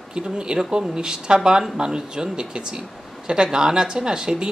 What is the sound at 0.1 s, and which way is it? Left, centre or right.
A man's voice, right.